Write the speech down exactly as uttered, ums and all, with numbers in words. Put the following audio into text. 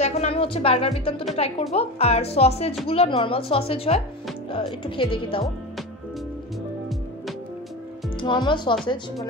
এখন আমি হচ্ছে বার্গার বৃত্তান্তটা ট্রাই করব। আর সসেজগুলো নর্মাল সসেজ হয়, একটু খেয়ে দেখি তাও। নর্মাল সসেজ মানে।